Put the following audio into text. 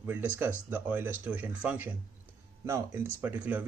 We'll discuss the Euler's totient function. Now in this particular